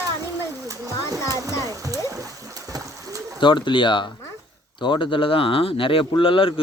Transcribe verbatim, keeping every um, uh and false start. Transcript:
Animal இருக்குமா? அதெல்லாம் இருக்கு. தோட்டத்துலையா? தோட்டத்தில் தான் நிறைய புல்லெல்லாம் இருக்குது.